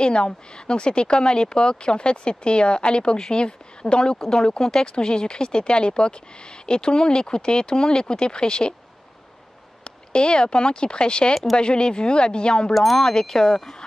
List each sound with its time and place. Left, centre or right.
0.0 s speech: left
9.8 s speech: left